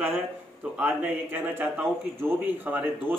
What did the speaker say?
है। तो आज मैं ये कहना चाहता हूँ कि जो भी हमारे दोस्त।